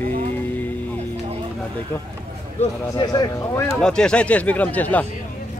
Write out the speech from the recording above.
नब्बेको। ल चेस है, चेस विक्रम, चेस ल।